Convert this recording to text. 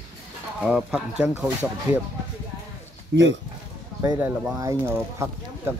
ផឹកអញ្ចឹងខូចសុខភាព ញើស ពេលដែលលបងឯងផឹកទឹក។